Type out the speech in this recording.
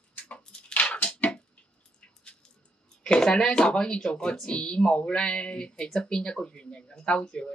其實咧就可以做個子母咧，喺側邊一個圓形咁兜住佢。